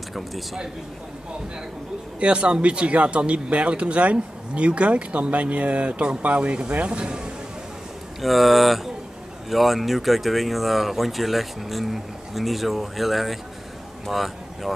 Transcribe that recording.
Competitie. Eerste ambitie gaat dan niet Berlicum zijn, Nieuwkuijk, dan ben je toch een paar weken verder. Ja, Nieuwkuijk, dat weet ik niet of dat rondje ligt, niet zo heel erg. Maar ja,